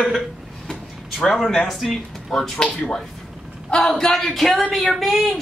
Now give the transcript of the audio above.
Trailer Nasty or Trophy Wife? Oh God, you're killing me. You're mean.